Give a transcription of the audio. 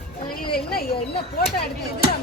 இது என்ன என்ன போட்டோ எடுத்து இதுல.